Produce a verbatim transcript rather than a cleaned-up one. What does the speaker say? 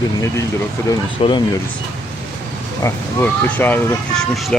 Ne değildir o kadarını soramıyoruz. Ah, bu dışarıda pişmişler.